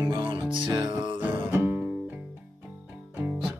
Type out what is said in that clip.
Gonna tell them. So.